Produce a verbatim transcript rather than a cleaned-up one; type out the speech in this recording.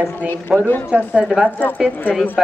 Bodů v čase dvacet pět celá.